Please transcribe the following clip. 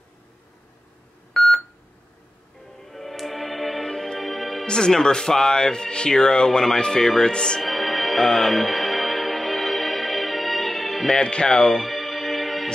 This is number 5, Hero, one of my favorites. Madcow.